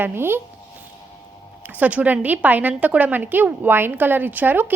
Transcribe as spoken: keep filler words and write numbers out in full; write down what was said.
అని. సో చూడండి, పైనంతా కూడా మనకి వైన్ కలర్ ఇచ్చారు.